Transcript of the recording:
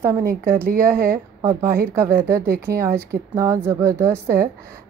मैंने कर लिया है और बाहर का वेदर देखें आज कितना ज़बरदस्त है।